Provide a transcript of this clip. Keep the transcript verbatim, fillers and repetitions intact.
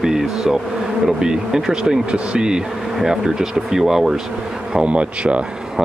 Bees. So it'll be interesting to see after just a few hours how much uh,